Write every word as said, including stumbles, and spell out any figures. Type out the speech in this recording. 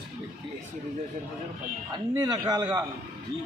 వ్యక్తి. అన్ని రకాలుగా.